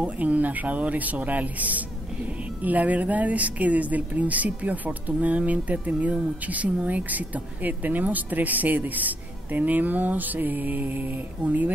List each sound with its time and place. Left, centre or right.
0.0 s speech: right